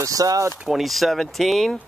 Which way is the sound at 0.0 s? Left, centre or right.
Right.